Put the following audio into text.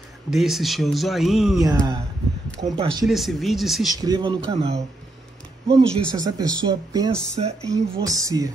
Deixe seu joinha, compartilhe esse vídeo e se inscreva no canal. Vamos ver se essa pessoa pensa em você.